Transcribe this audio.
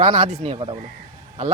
কোরআন হাদিস নিয়ে কথা বলো। আল্লাহ।